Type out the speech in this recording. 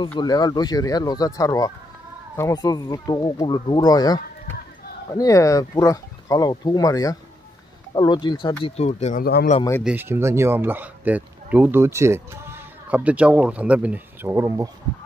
སོ་སོ་ལས་ཀ་འགྲོ་ཤེས་རེད་ཡ། ལོ་གསར་ཚར་རོ། ཚང་མ་སོ་སོ་སོ་ལྟོ་གོས་རྐུབ་ལ་འགྲོ་རོགས་ཡ། ཨ་ནི་པུ་ར་ག་ལ་ཐུག་མ་རེད་ཡ། ལོ་གཅིག་ཚར་གཅིག་ཐུག་དེ་ང་ཚོ་ཨ་མ་ལགས་མ་གི་དེ་ཁྱིམ་ཚང་གཉིས་ཨ་མ་ལགས་དེ་འགྲོ་འདུག་ཆེ། ཁ་བརྡ་ལྕགས་འོར་ད་ལྟ་བི་ནི་ཇོ་བོ་རིན་པོ།